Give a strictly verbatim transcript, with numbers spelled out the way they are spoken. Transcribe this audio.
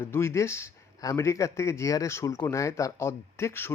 দুই দেশ আমেরিকার থেকে যে হারে শুল্ক নেয় তার অর্ধেক শুল্ক।